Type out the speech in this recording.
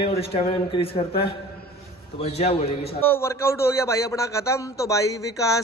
और stamina increase करता है। तो भाई जय बोलेगी। तो वर्कआउट हो गया भाई अपना खत्म। तो भाई विकास।